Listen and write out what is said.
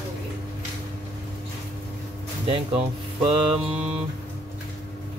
Then confirm.